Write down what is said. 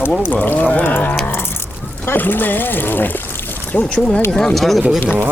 까보는 거야. 까보는 거야. 아, 좋네. 좀 충분하니 사람 재미는 보겠다.